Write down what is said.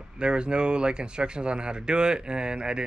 There was no like instructions on how to do it, and I didn't